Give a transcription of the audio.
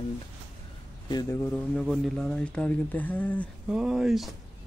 ये देखो रोमियो को नहलाना स्टार्ट करते हैं गाइस।